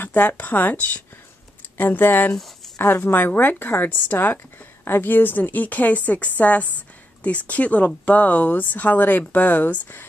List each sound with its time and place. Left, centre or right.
0.0 s speech: left
4.8 s speech: left